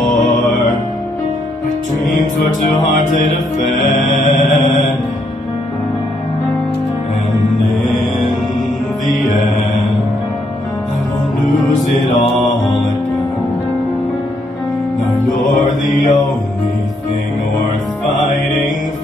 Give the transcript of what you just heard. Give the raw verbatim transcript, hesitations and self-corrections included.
My dreams were too hard to defend. And in the end, I won't lose it all again. Now you're the only thing worth fighting.